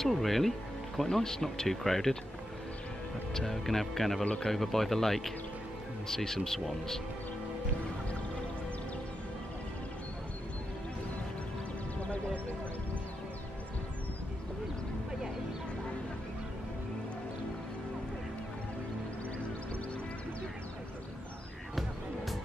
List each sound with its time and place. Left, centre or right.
0.0 s speech: centre
3.3 s speech: centre
4.2 s speech: left
4.5 s speech: centre
12.0 s music: left